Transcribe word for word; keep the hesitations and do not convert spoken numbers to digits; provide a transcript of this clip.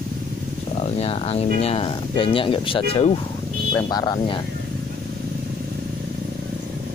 Soalnya anginnya banyak, nggak bisa jauh lemparannya.